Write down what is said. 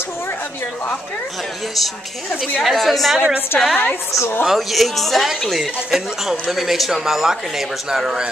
Tour of your locker? Yes, you can. Because we are As a matter of fact. High School. Oh, yeah, exactly. And oh, let me make sure my locker neighbor's not around.